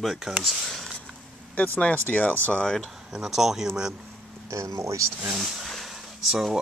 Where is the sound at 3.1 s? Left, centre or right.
Centre.